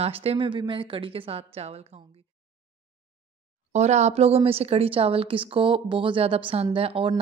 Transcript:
नाश्ते में भी मैं कढ़ी के साथ चावल खाऊंगी। और आप लोगों में से कढ़ी चावल किसको बहुत ज़्यादा पसंद है और।